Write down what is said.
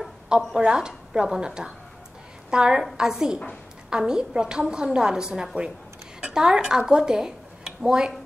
অপৰাধ প্ৰৱণতা। তাৰ আজি আমি প্ৰথম খণ্ড আলোচনা কৰিম। তাৰ আগতে মই